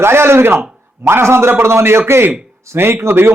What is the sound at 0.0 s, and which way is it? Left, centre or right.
A man's voice, right.